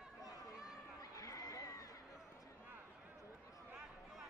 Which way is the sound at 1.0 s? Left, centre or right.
Left.